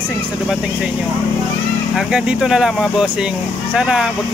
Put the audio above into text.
Blessings na dumating sa inyo. Hanggang dito na lang, mga bossing. Sana wag